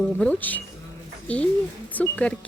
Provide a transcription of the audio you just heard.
Обруч і цукерки.